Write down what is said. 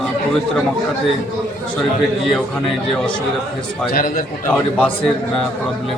পবিত্র মক্কাতে শরীফে গিয়ে ওখানে যে অসুবিধা ফেস হয়, কারোর বাসের প্রবলেম।